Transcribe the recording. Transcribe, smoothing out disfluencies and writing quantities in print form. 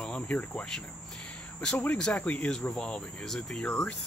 Well, I'm here to question it. So what exactly is revolving? Is it the Earth?